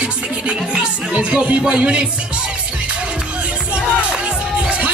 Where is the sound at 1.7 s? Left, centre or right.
Right.